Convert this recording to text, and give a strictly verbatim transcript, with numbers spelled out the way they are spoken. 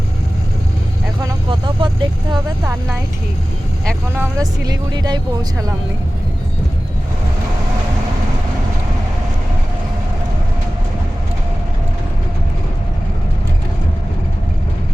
এখনো কত পথ দেখতে হবে তার নাই ঠিক। এখনো আমরা শিলিগুড়িটাই পৌঁছালাম নি।